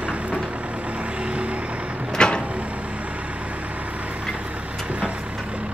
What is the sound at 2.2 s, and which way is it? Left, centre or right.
Vehicle, left.